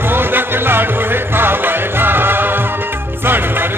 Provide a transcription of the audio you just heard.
मोदक लाडू हे खावायला. सणवार.